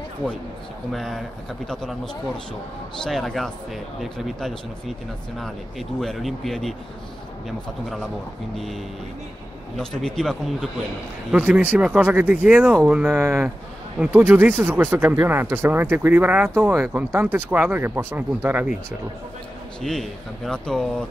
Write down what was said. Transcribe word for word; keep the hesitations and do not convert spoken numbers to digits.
Poi, siccome è capitato l'anno scorso, sei ragazze del Club Italia sono finite in nazionale e due alle Olimpiadi, abbiamo fatto un gran lavoro, quindi il nostro obiettivo è comunque quello. L'ultimissima cosa che ti chiedo, un, un tuo giudizio su questo campionato estremamente equilibrato e con tante squadre che possono puntare a vincerlo. Sì, il campionato.